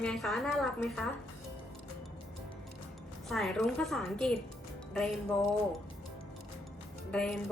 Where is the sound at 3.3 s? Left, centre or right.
Centre.